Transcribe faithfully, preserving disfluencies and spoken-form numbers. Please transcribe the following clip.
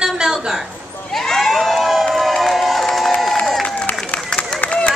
Melgar.